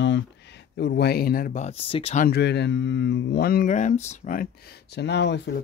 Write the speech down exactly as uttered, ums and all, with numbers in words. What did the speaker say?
It would weigh in at about six hundred and one grams, right? So now if we look